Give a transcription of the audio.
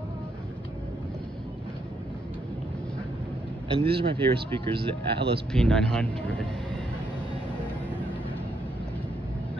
And these are my favorite speakers, the Atlas P900.